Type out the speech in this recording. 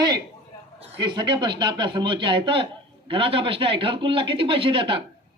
हे सगळे प्रश्न आपल्या समोरचे आहेत. घराचा प्रश्न आहे, घरकुलला किती पैसे देतात?